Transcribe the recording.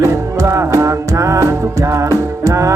เว้นว่างงานทุกอย่างงา